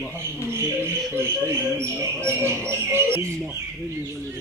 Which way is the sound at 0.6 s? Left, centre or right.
Right.